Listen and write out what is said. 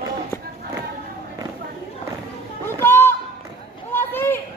Buka. Awasi.